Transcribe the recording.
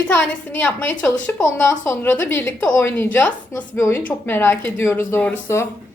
Bir tanesini yapmaya çalışıp ondan sonra da birlikte oynayacağız. Nasıl bir oyun çok merak ediyoruz doğrusu.